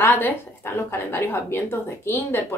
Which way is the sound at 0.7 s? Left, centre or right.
Left.